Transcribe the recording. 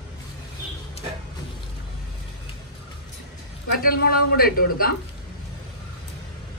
വറ്റൽമുളകും കൂടെ ഇട്ട് കൊടുക്കാം.